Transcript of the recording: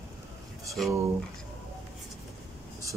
So.